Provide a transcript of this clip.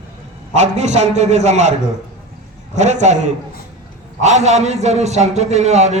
अगदी शांततेचा मार्ग खरंच आहे. आज आम्ही जरी शांततेने आले.